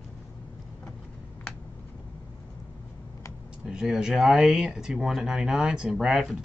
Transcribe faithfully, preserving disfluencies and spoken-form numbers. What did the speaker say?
J J to one ninety-nine. Sam Bradford.